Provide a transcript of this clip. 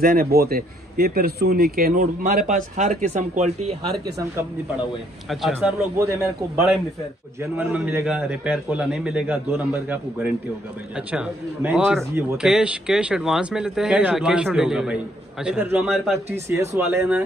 Design है बहुत है। ये फिर सोनी के नोट हमारे पास हर किस्म क्वालिटी हर किस्म कंपनी पड़ा हुआ है। अच्छा। अक्सर लोग बोलते हैं मेरे को बड़ा एम्पलीफायर जेन्युइन में मिलेगा, रिपेयर कोला नहीं मिलेगा, 2 नंबर का आपको गारंटी होगा भाई। अच्छा, और ये होता है। कैश एडवांस में लेते हैं या cash on delivery भाई? अच्छा। इधर जो हमारे पास TCS वाले हैं ना,